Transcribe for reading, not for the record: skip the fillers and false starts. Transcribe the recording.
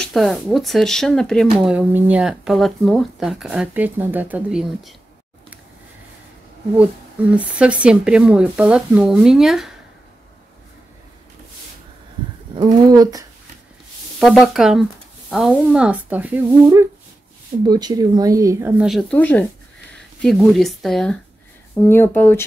Что вот совершенно прямое у меня полотно. Так, опять надо отодвинуть. Вот совсем прямое полотно у меня. Вот по бокам. А у нас-то фигуры, у дочери моей, она же тоже фигуристая. У нее получается.